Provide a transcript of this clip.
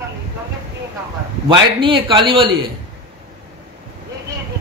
White नहीं है, काली वाली है।